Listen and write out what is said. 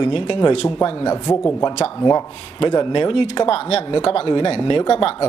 Những cái người xung quanh là vô cùng quan trọng, đúng không? Bây giờ nếu như các bạn nhé, nếu các bạn lưu ý này, nếu các bạn ở